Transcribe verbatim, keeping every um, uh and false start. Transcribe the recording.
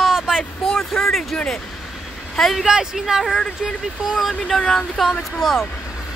My fourth herdage unit. Have you guys seen that herdage unit before? Let me know down in the comments below.